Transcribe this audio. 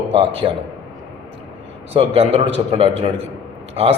ఉపాఖ్యానం. So గంధర్వుడు చెప్తున్నాడు అర్జునుడికి. ఆ.